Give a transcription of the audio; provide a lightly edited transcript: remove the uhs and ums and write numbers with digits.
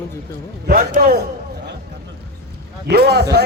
దండు యువ.